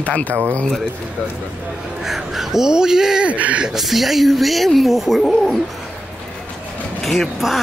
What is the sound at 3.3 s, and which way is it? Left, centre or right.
Speech, right.